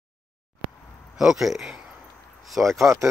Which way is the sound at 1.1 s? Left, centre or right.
Centre.